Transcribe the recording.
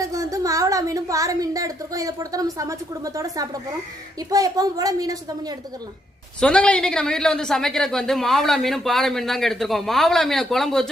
வந்து மாவுளா மீனும் பாறை மீன் தான் எடுத்திருக்கோம். இதை பொறுத்த நம்ம சமைச்சு குடும்பத்தோட சாப்பிட போறோம். இப்போ எப்பவும் போல மீனை சுத்தம் பண்ணி எடுத்துக்கலாம். சொந்தங்களை இன்னைக்கு நம்ம வீட்டில் வந்து சமைக்கிறதுக்கு வந்து மாவுளா மீனும் பாறை மீன் தாங்க எடுத்திருக்கோம். மாவுளா மீனை குழம்பு வச்சு.